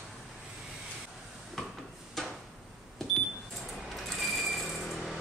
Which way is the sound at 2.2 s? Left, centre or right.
Centre.